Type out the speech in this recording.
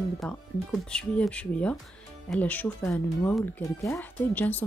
نبدا نكب شوية بشوية على الشوفان والنوا والكركاع حتى يتجانسوا.